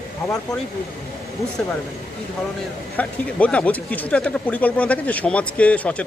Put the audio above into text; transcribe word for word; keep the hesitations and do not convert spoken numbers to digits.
হবার পরেই বু- বুঝতে পারবেন কী ধরনের। হ্যাঁ, ঠিক বল না, বলছি কিছুটা তো একটা পরিকল্পনা থাকে যে সমাজকে সচেতন।